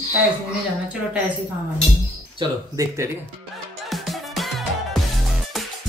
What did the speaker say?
Tiles लेने जाना, चलो टाइल्स ही काम आ जाएंगे। चलो देखते हैं, ठीक है।